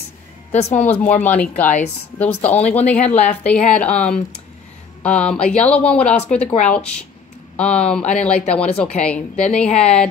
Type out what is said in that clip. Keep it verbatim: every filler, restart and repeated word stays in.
This one was more money, guys. That was the only one they had left. They had um, um, a yellow one with Oscar the Grouch. Um, I didn't like that one. It's okay. Then they had